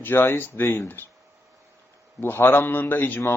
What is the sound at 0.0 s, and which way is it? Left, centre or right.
A man's voice, left.